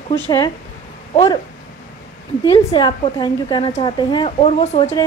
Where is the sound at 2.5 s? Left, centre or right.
Left.